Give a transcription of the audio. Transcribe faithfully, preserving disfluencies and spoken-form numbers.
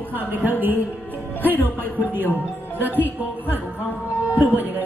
ครามในครั้งนี้ ให้เราไปคนเดียวหน้าที่กองค่ายของเขาหรือว่ายังไง